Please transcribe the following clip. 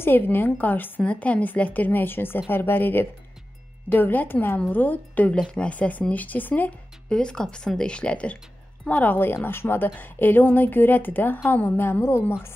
Evinin qarşısını təmizlətdirmək üçün səfərbər edib. Dövlət məmuru dövlət müəssisəsinin işçisini öz qapısında işlədir. Maraqlı yanaşmadır. Elə ona görədir də hamı məmur olmaq.